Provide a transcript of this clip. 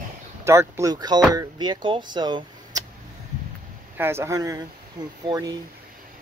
Dark blue color vehicle, so has 140.